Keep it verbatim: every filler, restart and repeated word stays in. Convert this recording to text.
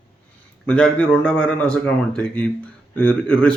म्हणजे अगदी रोंडा बायरन असं का म्हणते की?